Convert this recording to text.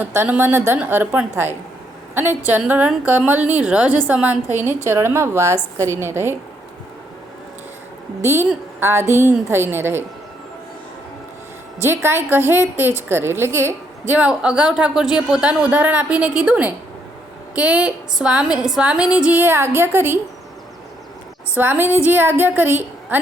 તન મન ધન અર્પણ થાય અને ચરણ કમલની રજ સમાન થઈને ચરણમાં વાસ કરીને રહે, દીન આધીન થઈને રહે, જે કાંઈ કહે તે જ કરે. એટલે કે જેમ અગાઉ ઠાકોરજીએ પોતાનું ઉદાહરણ આપીને કીધું ને કે સ્વામિનીજીએ આજ્ઞા કરી.